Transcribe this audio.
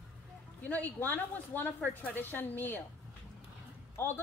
You know, iguana was one of her tradition meal. Although